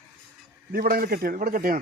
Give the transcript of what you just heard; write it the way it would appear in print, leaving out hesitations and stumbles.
ഇത് ഇവിടെ ഇങ്ങനെ കെട്ടിയാണ്, ഇവിടെ കെട്ടിയാണ്.